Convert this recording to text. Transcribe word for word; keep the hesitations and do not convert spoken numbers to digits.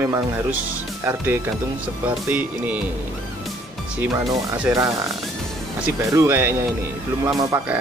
Memang harus R D gantung seperti ini. Shimano Acera masih baru kayaknya ini, belum lama pakai.